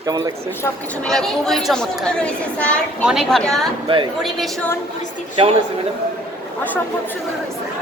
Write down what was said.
কেমন লাগছে? সবকিছু মিলে খুবই চমৎকার। হয়েছে স্যার, অনেক ভালো। পরিবেশন, পরিস্থিতি। কেমন হয়েছে ম্যাডাম? অসম্ভব সুন্দর হয়েছে।